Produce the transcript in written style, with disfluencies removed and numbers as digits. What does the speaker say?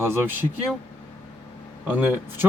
Газовщиків, а не в чому.